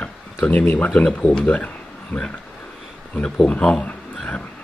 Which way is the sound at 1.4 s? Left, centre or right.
Left.